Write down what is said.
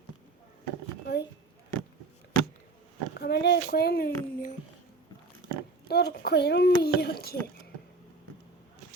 Ay. Kamerayı koyamıyorum ya. Doğru koyulmuyor ki.